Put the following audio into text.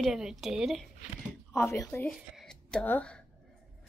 And it did, obviously. Duh.